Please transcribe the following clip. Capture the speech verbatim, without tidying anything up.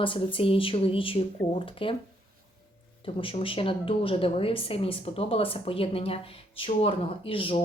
До цієї чоловічої куртки, тому що мужчина дуже дивився, і мені сподобалося поєднання чорного і жовтого.